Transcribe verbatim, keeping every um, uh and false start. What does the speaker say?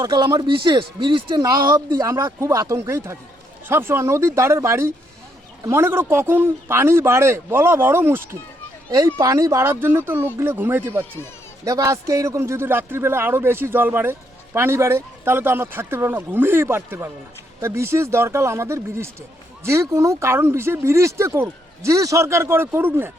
দরকার আমার বিশেষ ব্রিজটা না হওয়া অবধি আমরা খুব আতঙ্কেই থাকি সবসময়। নদীর ধারের বাড়ি, মনে করো কখন পানি বাড়ে বলা বড় মুশকিল। এই পানি বাড়ার জন্য তো লোকগুলো ঘুমাইতে পারছি না। দেখো, আজকে এইরকম যদি রাত্রিবেলা আরও বেশি জল বাড়ে, পানি বাড়ে, তাহলে তো আমরা থাকতে পারবো না, ঘুমিয়েই পারতে পারবো না। তাই বিশেষ দরকার আমাদের ব্রিজটা, যে কোনো কারণ বিশেষ ব্রিজটা করুক, যে সরকার করে করুক না।